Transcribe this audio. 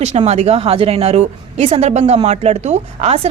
కృష్ణ మాదిగ హాజరైనారు. ఈ సందర్భంగా మాట్లాడుతూ.